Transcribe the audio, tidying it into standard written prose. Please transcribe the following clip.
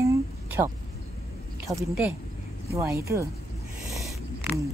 겹인데 이 아이도.